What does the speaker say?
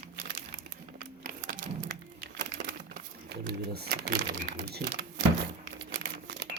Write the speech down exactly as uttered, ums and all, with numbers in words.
Tabii biraz sıkı olduğu için.